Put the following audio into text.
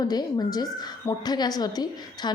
म्हणजेच मोठ्या गॅसवरती छान.